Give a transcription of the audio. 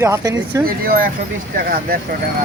হাতে নিচ্ছে? এটিও 120 টাকা, 150 টাকা।